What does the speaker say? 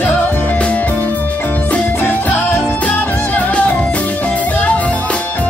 Sinterklaas got a show, singing.